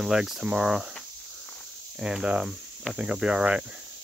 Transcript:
Legs tomorrow, and I think I'll be all right.